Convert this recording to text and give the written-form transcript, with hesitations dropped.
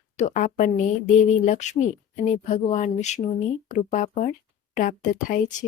તો આપણને દેવી લક્ષ્મી અને ભગવાન વિષ્ણુની કૃપા પણ પ્રાપ્ત થાય છે.